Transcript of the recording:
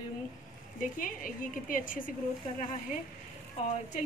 देखिए ये कितने अच्छे से ग्रोथ कर रहा है। और चलिए।